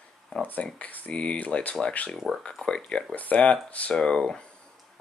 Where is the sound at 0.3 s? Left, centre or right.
Left.